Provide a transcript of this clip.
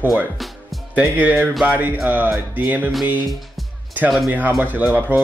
Thank you to everybody DMing me, telling me how much they love my